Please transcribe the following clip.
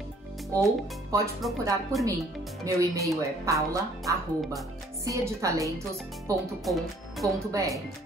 Ou pode procurar por mim. Meu e-mail é paula@ciadetalentos.com.br.